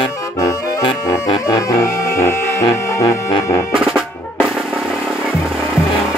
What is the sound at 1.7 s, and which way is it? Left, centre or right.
Music, left.